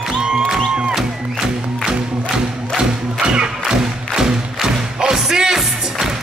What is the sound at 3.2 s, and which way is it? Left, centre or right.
Music, right.